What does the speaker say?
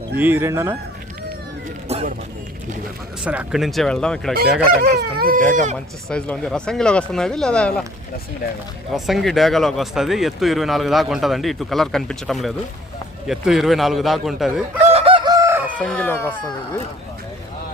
ఈ రెండోనా? ఇది సరే, అక్కడి నుంచే వెళ్దాం. ఇక్కడ డేగా కనిపిస్తుంది. డేగా మంచి సైజులో ఉంది. రసంగిలోకి వస్తుంది ఇది లేదా ఎలా? రసంగి డేగాలోకి వస్తుంది. ఎత్తు 24 దాకా ఉంటుందండి. ఇటు కలర్ కనిపించటం లేదు. ఎత్తు 24 దాకా ఉంటుంది. రసంగిలోకి వస్తుంది ఇది.